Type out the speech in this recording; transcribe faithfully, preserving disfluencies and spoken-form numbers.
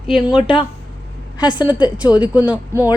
എങ്ങോട്ടാ? ഹസനത്ത് ചോദിക്കുന്നു. മോൾ.